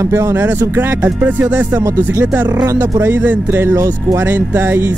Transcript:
Campeón, eres un crack. El precio de esta motocicleta ronda por ahí de entre los 40 y